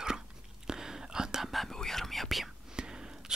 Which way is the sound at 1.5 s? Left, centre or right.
Centre.